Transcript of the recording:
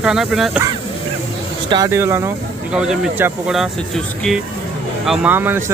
ଖାନା ପିନା ଷ୍ଟାର୍ଟ ହେଇଗଲାନ। ଇ ହଉଛେ ମିର୍ଚା ପକୋଡ଼ା, ସେ ଚୁସ୍କି, ଆଉ ମା ମାନେ।